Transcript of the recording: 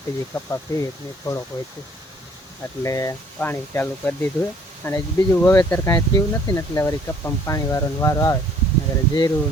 બીજી કપા પીવી નહીં થોડોક હોય છે, એટલે પાણી ચાલુ કરી દીધું. અને બીજું વાવેતર કાંઈ થયું નથી ને, એટલે વળી કપામાં પાણી વાળો વારો આવે, નકર જીરું.